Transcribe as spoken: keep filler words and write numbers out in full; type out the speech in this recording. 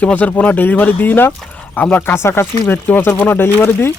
মাছের পোনা ডেলিভারি দিই না, আমরা কাছাকাছি ভেটকি মাছের পোনা ডেলিভারি দিই।